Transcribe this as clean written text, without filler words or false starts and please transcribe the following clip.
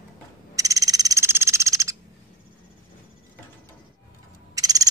(no speech)